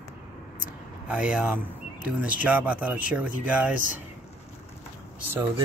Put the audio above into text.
I doing this job, I thought I'd share with you guys. So